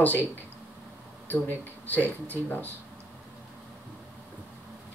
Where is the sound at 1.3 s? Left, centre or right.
Left.